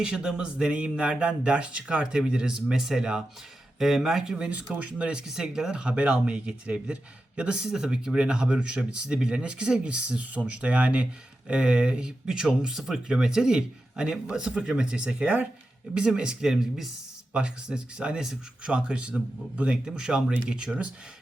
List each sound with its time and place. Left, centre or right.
0.0 s speech: centre
4.4 s speech: right
5.2 s speech: centre
17.3 s speech: centre
18.2 s speech: centre
18.7 s speech: right